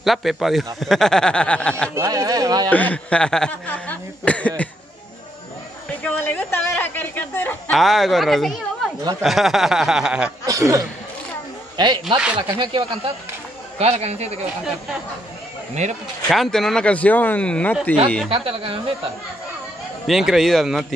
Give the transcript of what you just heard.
La Pepa, dijo. Vaya, vaya. Y como le gusta ver la caricatura. Ah, con razón. Ey, Nati, la canción que iba a cantar. ¿Cuál es la cancioncita que iba a cantar? Mira. Canten una canción, Nati. Cante la cancioncita. Bien creída, Nati.